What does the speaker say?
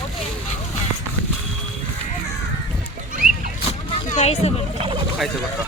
ஐஸை. ஐஸை.